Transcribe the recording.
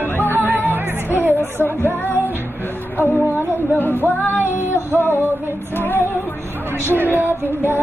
Why this feels so right? I wanna know why you hold me tight each and every night.